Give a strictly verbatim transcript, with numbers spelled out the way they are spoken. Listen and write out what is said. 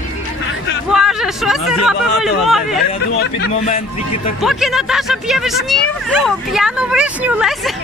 Боже, що це робить у Львові? Я думав, під момент тільки таку. Поки Наташа п'є вишнівку, п'яну вишню, Леся.